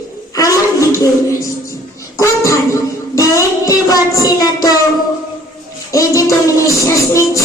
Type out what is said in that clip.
আমার দিকে আসছে। কোথায়? দেখতে পাচ্ছি না তো। এই যে তুমি নিঃশ্বাস নিচ্ছ।